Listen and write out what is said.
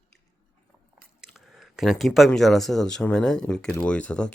그냥 김밥인 줄 알았어요. 저도 처음에는 이렇게 누워 있어서.